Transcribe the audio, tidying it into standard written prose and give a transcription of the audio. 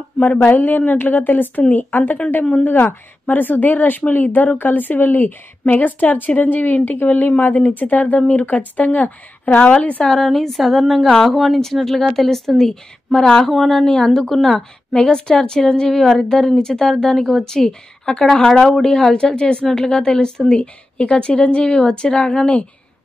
మరి బయలుదేరినట్లుగా తెలుస్తుంది. అంతకంటే ముందుగా మరి సుధీర్ రష్మిలు ఇద్దరు కలిసి వెళ్ళి మెగాస్టార్ చిరంజీవి ఇంటికి వెళ్ళి మాది నిశ్చితార్థం, మీరు ఖచ్చితంగా రావాలి సార్ అని సాధారణంగా ఆహ్వానించినట్లుగా తెలుస్తుంది. మరి ఆహ్వానాన్ని అందుకున్న మెగాస్టార్ చిరంజీవి వారిద్దరి నిశ్చితార్థానికి వచ్చి అక్కడ హడావుడి హల్చల్ చేసినట్లుగా తెలుస్తుంది. ఇక చిరంజీవి వచ్చి రాగానే.